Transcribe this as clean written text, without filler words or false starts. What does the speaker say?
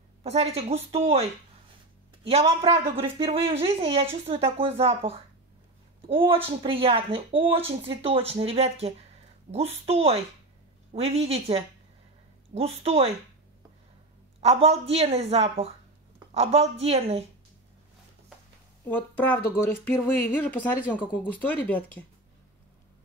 Посмотрите, густой. Я вам правда говорю, впервые в жизни я чувствую такой запах. Очень приятный, очень цветочный, ребятки. Густой. Вы видите? Густой. Обалденный запах. Обалденный. Вот правду говорю, впервые вижу. Посмотрите, он какой густой, ребятки.